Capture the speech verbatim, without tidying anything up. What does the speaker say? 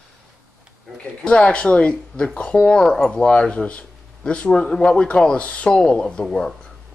Okay. This is actually the core of Lars's. This is what we call the soul of the work.